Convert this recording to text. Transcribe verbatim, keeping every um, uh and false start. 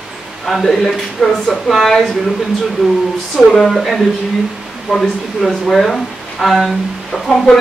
And the electrical supplies, we're looking to do solar energy for these people as well. And a component.